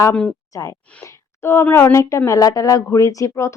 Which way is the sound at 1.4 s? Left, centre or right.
Left.